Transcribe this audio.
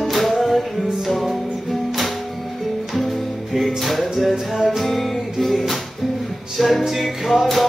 เดินส่ง ให้เธอเจอทางที่ดี ฉันที่คอยมอง